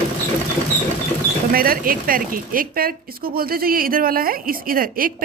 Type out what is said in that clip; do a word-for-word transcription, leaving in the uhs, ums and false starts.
तो मैं इधर एक पैर की, एक पैर इसको बोलते हैं जो ये इधर वाला है, इस इधर एक।